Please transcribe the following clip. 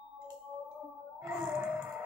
(no speech)